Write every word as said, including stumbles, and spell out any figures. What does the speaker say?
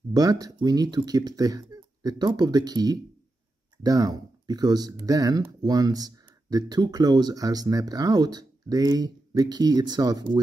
But we need to keep the, the top of the key down, because then once the two claws are snapped out, they the key itself will.